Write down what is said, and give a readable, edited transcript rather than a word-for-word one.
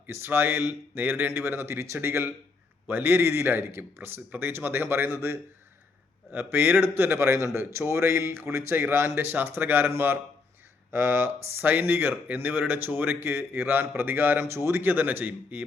Israel നേരിടേണ്ടി വരുന്ന തിരിച്ചടികൾ വലിയ രീതിയിലായിരിക്കും. പ്രത്യേകിച്ചും അദ്ദേഹം പറയുന്നത് പേരെടുത്ത് തന്നെ പറയുന്നുണ്ട്, ചോരയിൽ കുളിച്ച ഇറാന്റെ ശാസ്ത്രകാരന്മാർ, സൈനികർ എന്നിവരുടെ ചോരയ്ക്ക് ഇറാൻ പ്രതികാരം ചോദിക്കുക തന്നെ ചെയ്യും. ഈ